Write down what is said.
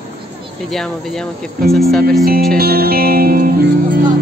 Vediamo, vediamo che cosa sta per succedere.